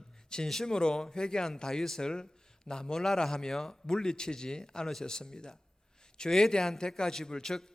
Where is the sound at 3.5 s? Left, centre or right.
Centre.